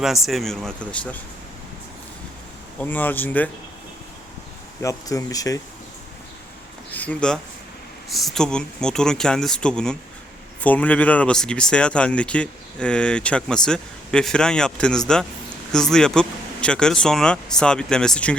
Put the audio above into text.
Ben sevmiyorum arkadaşlar. Onun haricinde yaptığım bir şey. Şurada stopun, motorun kendi stopunun Formula 1 arabası gibi seyahat halindeki çakması ve fren yaptığınızda hızlı yapıp çakarı sonra sabitlemesi. Çünkü